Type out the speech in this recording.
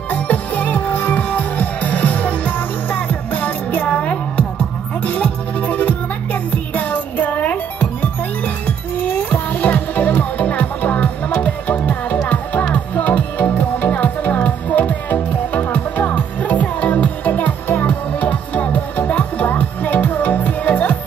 어떡해. 단단히 빠져버린 걸. 너 나랑 사귈래? 자꾸만 간지러운 걸. 오늘부터 이래. 다른 남자들은 모두 나만 봐. 너만 빼고 나를 알아봐. 고민 고민하잖아. 고백해봐 한 번 더. 구름처럼 네가 가득한 오늘 같은 날 내게 다가와. 날 콕 찔러줘.